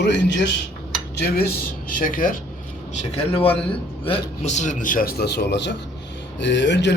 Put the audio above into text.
Kuru incir, ceviz, şeker, şekerli vanilin ve mısır nişastası olacak. Önce.